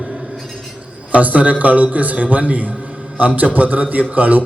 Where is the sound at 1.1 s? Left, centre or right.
Right.